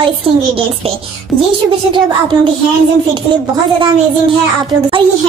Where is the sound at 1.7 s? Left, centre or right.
Centre.